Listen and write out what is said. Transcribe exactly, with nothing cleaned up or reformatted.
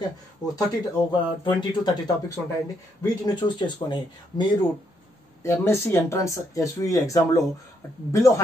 Thirty ఒక twenty to thirty topics ఉంటాయండి. వీటిని చూస్ చేసుకొని మీరు MSc entrance SVU ఎగ్జామ్లో బిలో.